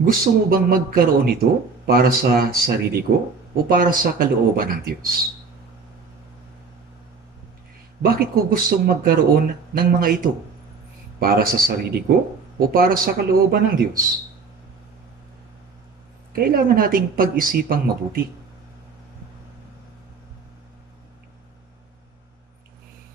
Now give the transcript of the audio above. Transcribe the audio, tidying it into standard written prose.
Gusto mo bang magkaroon nito para sa sarili ko o para sa kalooban ng Diyos? Bakit ko gustong magkaroon ng mga ito? Para sa sarili ko o para sa kalooban ng Diyos? Kailangan nating pag-isipang mabuti.